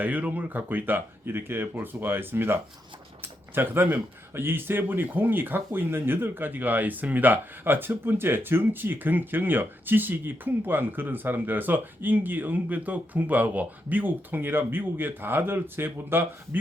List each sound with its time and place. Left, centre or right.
0.0 s a man's voice: right